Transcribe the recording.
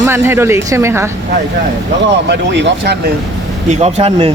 มันไฮดรอลิกใช่ไหมคะ ใช่ใช่แล้วก็มาดูอีก option หนึ่งอีก option หนึ่ง